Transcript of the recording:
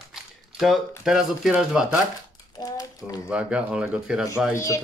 To teraz otwierasz dwa, tak? Tak. Uwaga, Olek otwiera dwa i co?